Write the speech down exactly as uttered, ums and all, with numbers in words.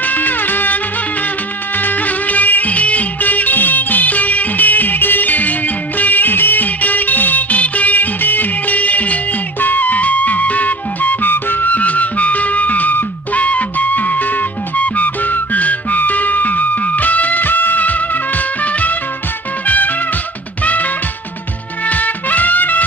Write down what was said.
(no speech)